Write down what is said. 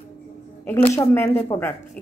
এগুলো সব ম্যানদের প্রোডাক্ট।